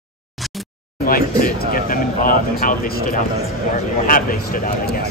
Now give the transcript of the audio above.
Like to get them involved, and how they stood out, or have they stood out, I guess?